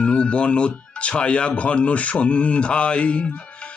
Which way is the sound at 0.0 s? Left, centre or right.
Left.